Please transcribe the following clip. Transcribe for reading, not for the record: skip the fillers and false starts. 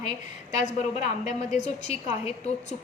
आहे. त्याचबरोबर आंब्यामध्ये जो चीक आहे तो.